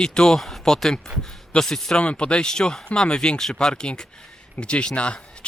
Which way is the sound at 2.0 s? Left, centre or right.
Left.